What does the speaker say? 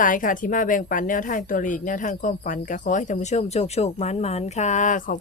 หลายค่ะที่มาแบ่งปันแนวทางตัวเลขแนวทางความฝันก็ขอให้ท่านผู้ชมโชคโชคหมานๆค่ะขอบ